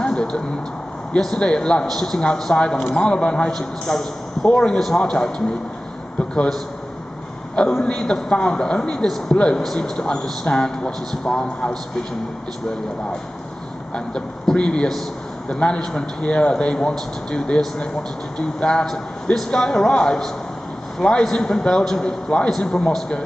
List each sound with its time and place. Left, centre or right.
0.0 s a sound: centre
1.2 s a man's voice: centre
6.3 s a man's voice: centre
13.9 s a man's voice: centre